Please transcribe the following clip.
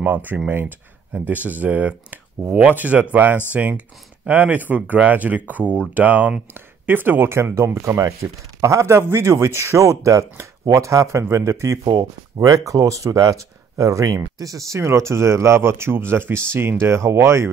Amount remained, and this is the what is advancing, and it will gradually cool down if the volcano don't become active. I have that video which showed that what happened when the people were close to that rim. This is similar to the lava tubes that we see in the Hawaii.